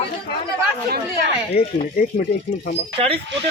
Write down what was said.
एक मिनिट, एक मिनिट, एक मिनिट थांबा. 40 पोते.